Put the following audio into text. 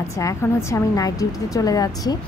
আচ্ছা, এখন হচ্ছে আমি নাইট ডিউটিতে চলে যাচ্ছি।